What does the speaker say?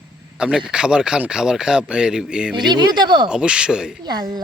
আপনি খাবার খান, খাবার খা রিভিউ দেবো? অবশ্যই। আল্লাহ।